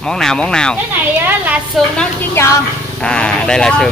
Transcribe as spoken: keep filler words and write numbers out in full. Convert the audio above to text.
Món nào món nào? Cái này á, là sườn non chiên giòn. À, đây là sườn.